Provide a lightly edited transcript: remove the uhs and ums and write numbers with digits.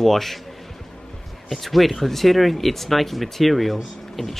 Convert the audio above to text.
Wash. It's weird considering it's Nike material and it